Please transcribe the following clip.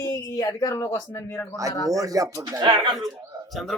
ఈ అధికారంలోకి వస్తుందని మీరు అనుకుంటున్నారా? అది ఓడి చెప్పదు.